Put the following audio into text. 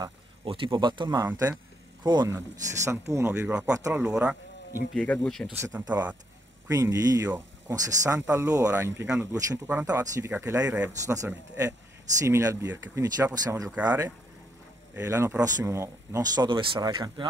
O tipo Battle Mountain con 61,4 all'ora impiega 270 watt. Quindi io con 60 all'ora impiegando 240 watt significa che l'iRev sostanzialmente è simile al Birk, quindi ce la possiamo giocare. L'anno prossimo non so dove sarà il campionato.